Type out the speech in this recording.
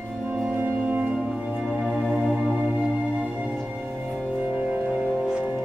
(no speech)